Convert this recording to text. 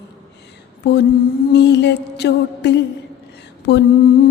പൊന്നിലച്ചോട്ടിൽ.